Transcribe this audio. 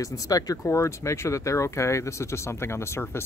Inspect your cords, make sure that they're okay. This is just something on the surface.